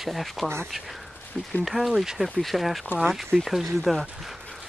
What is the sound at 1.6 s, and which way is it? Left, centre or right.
Speech, centre.